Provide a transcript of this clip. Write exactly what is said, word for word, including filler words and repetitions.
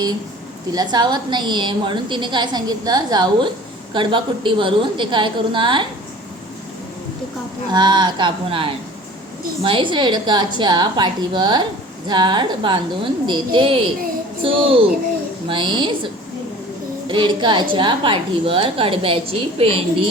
तिला चावत नाहीये, म्हणून तिने काय सांगितलं? जाऊन कडबा कुट्टीवरून ते काय करून आण? ते कापून. हा, कापून आण. म्हैस रेडकाच्या पाठीवर झाड बांधून देते. चूक. म्हैस रेडकाच्या पाठीवर कडब्याची पेंढी.